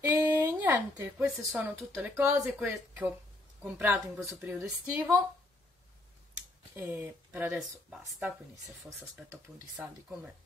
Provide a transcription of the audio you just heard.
E niente, queste sono tutte le cose che ho comprato in questo periodo estivo e per adesso basta, quindi se fosse aspetto appunto i saldi come